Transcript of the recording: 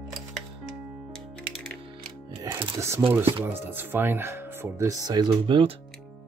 I have the smallest ones, that's fine for this size of build.